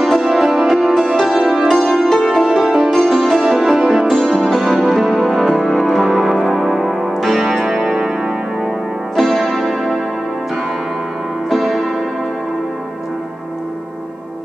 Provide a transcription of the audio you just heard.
(no speech)